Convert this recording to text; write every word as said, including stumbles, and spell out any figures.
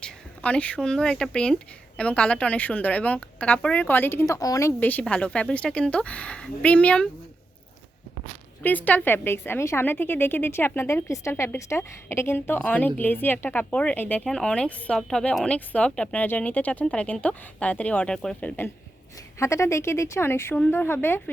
অনেক সুন্দর একটা প্রিন্ট এবং কালারটা অনেক সুন্দর এবং কাপড়ের কোয়ালিটি কিন্তু অনেক বেশি ভালো। ফ্যাব্রিক্সটা কিন্তু premium crystal fabrics. আমি সামনে থেকে দেখিয়ে দিচ্ছি আপনাদের ক্রিস্টাল ফ্যাব্রিক্সটা। এটা কিন্তু অনেক গ্লেজি একটা কাপড়। এই দেখেন, অনেক সফট হবে, অনেক সফট। আপনারা যারা নিতে চাচ্ছেন তারা কিন্তু তাড়াতাড়ি অর্ডার করে ফেলবেন। হাতাটা দেখিয়ে দিচ্ছি, অনেক সুন্দর হবে।